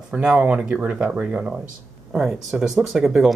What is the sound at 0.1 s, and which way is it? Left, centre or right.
Speech, centre.